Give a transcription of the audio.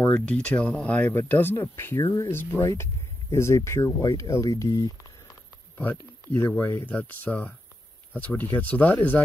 More detail and eye, but doesn't appear as bright as a pure white LED. But either way, that's what you get. So that is